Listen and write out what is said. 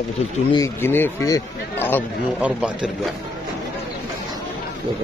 ب 300 جنيه في عظم 4 ارباع.